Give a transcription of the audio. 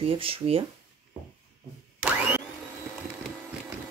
شوية بشوية.